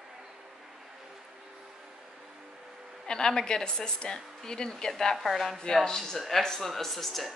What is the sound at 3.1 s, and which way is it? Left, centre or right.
A woman's voice, centre.